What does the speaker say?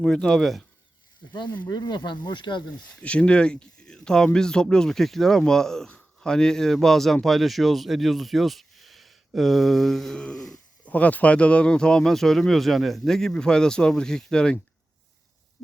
Muhittin abi. Efendim buyurun efendim, hoş geldiniz. Şimdi tamam biz topluyoruz bu kekikleri ama hani bazen paylaşıyoruz, ediyoruz, tutuyoruz. Fakat faydalarını tamamen söylemiyoruz yani. Ne gibi faydası var bu kekiklerin?